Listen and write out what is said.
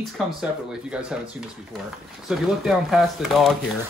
Come separately if you guys haven't seen this before. So if you look down past the dog here,